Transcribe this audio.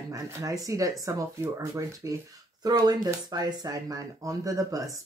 Man. And I see that some of you are going to be throwing this fire sign man under the bus.